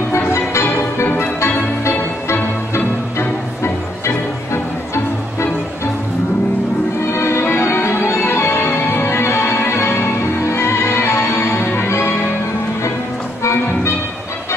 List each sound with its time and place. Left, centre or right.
0.1 s music: left
1.0 s music: left
2.7 s music: left
7.1 s music: left
13.4 s music: left